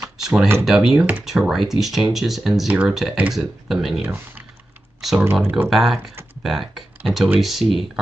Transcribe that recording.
Just want to hit W to write these changes and 0 to exit the menu. So we're going to go back, back until we see